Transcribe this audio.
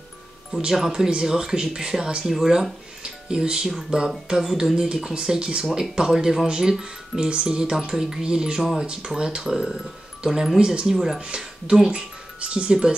Vous dire un peu les erreurs que j'ai pu faire à ce niveau-là. Et aussi, pas vous donner des conseils qui sont paroles d'évangile, mais essayer d'un peu aiguiller les gens qui pourraient être dans la mouise à ce niveau-là. Donc, ce qui s'est passé,